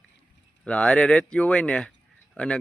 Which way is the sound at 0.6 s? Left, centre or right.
Centre.